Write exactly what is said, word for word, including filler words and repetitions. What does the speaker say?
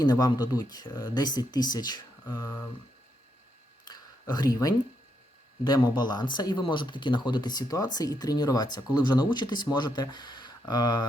Вам дадуть десять тисяч е, гривень демо-баланса, і ви можете такі знаходити ситуації і тренуватися. Коли вже научитесь, можете е,